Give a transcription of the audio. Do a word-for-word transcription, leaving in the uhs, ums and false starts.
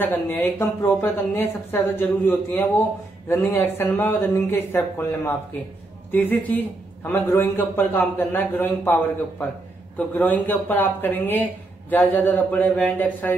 करनी है, एकदम प्रॉपर करनी है, सबसे ज़्यादा जरूरी होती है वो रनिंग एक्शन में और रनिंग के स्टेप खोलने में आपकी। तीसरी चीज, हमें ग्रोइंग के ऊपर काम करना है, ग्रोइंग पावर के ऊपर। तो ग्रोइंग के ऊपर आप करेंगे ज़्यादा से ज़्यादा रबड़ बैंड एक्सरसाइज।